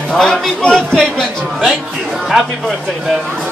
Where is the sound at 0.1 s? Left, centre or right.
Centre.